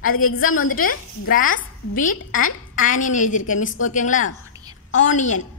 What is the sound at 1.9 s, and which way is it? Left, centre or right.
A woman's voice, left.